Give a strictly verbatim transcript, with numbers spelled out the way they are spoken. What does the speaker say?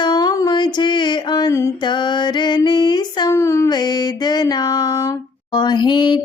સમજે અંતરની સંવેદના. અહીં.